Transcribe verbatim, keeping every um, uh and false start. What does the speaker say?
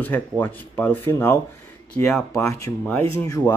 Os recortes para o final, que é a parte mais enjoada.